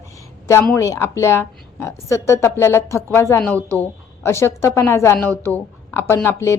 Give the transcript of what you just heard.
त्यामुळे आपल्या सतत आपल्याला थकवा जाणवतो, अशक्तपणा जाणवतो. आपण आपले.